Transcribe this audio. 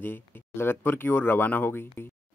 ललितपुर की ओर रवाना होगी।